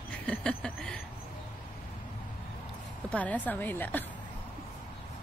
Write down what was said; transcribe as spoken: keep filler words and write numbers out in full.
പറയാൻ സമയമില്ല.